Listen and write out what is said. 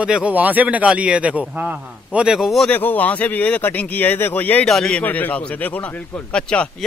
वो देखो वहां से भी निकाली है, देखो। हाँ हाँ, वो देखो, वो देखो, वहां से भी ये कटिंग की है, ये देखो, यही डाली है मेरे हिसाब से, देखो ना। बिल्कुल। कच्चा।